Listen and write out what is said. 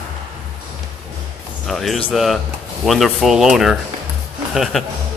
Oh, here's the wonderful owner.